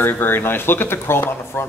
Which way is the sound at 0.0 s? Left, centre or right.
Left.